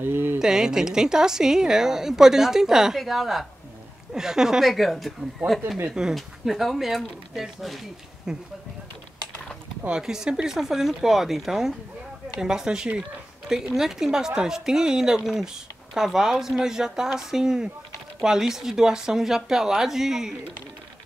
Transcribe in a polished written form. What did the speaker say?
Tem que tentar sim. É importante tentar. Pode pegar lá. Já tô pegando. Não pode ter medo. Não mesmo, o terço assim. Ó, aqui sempre eles estão fazendo poda, então tem bastante. Não é que tem bastante, tem ainda alguns cavalos, mas já tá assim, com a lista de doação já pra lá de.